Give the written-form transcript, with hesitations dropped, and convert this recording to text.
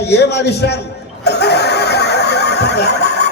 ఏం అధిష్టానం?